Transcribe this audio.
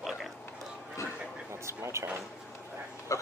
Okay. That's my turn.